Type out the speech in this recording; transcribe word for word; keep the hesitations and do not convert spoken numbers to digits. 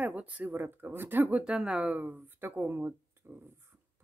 Вот сыворотка. Вот так вот она в таком вот.